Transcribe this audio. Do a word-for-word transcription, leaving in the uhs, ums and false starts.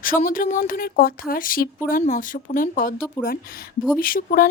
সমুদ্র মন্থনের কথা শিবপুরাণ, মৎস্যপুরাণ, পদ্মপুরাণ, ভবিষ্য পুরাণ।